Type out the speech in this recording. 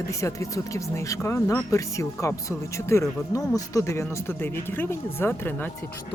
50% знижка на персіл капсули 4 в одному, 199 гривень за 13 штук.